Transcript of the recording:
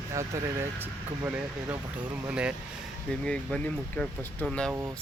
ಯಾವ ಥರ ಇದೆ ಚಿಕ್ಕ ಮನೆ, ಏನೋ ಬಡವ್ರ ಮನೆ. ನಿಮಗೆ ಈಗ ಬನ್ನಿ, ಮುಖ್ಯವಾಗಿ ಫಸ್ಟು ನಾವು.